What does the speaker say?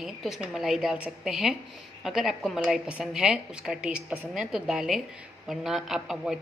तो उसमें मलाई डाल सकते हैं। अगर आपको मलाई पसंद है, उसका टेस्ट पसंद है तो डालें, वरना आप अवॉइड।